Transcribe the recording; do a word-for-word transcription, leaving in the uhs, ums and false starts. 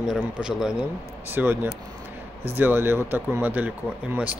Размерам и пожеланиям. Сегодня сделали вот такую модельку эм эс.